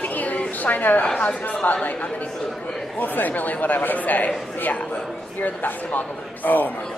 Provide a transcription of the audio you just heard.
You shine a positive spotlight on the Luke. Well, thank you. Really what I want to say. Yeah. You're the best of all the Lukes. Oh, my God.